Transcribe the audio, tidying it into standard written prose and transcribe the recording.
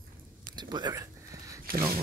Se puede ver. Que no.